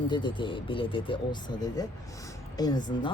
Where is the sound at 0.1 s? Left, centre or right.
Centre.